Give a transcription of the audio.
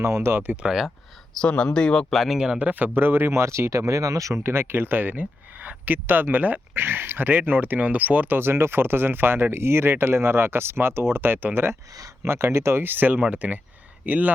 ಒಂದು ಅಭಿಪ್ರಾಯ. ಸೊ ನಂದು ಇವಾಗ ಪ್ಲ್ಯಾನಿಂಗ್ ಏನಂದರೆ, ಫೆಬ್ರವರಿ, ಮಾರ್ಚ್ ಈ ಟೈಮಲ್ಲಿ ನಾನು ಶುಂಠಿನ ಕೀಳ್ತಾಯಿದ್ದೀನಿ. ಕಿತ್ತಾದಮೇಲೆ ರೇಟ್ ನೋಡ್ತೀನಿ. ಒಂದು 4000, 4500 ಈ ರೇಟಲ್ಲಿ ಏನಾರು ಅಕಸ್ಮಾತ್ ಓಡ್ತಾಯಿತ್ತು ಅಂದರೆ ನಾನು ಖಂಡಿತವಾಗಿ ಸೆಲ್ ಮಾಡ್ತೀನಿ. ಇಲ್ಲ.